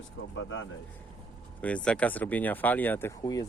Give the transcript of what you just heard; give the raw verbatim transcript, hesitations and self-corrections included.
Wszystko badane jest. Tu jest zakaz robienia fali, a te chuje.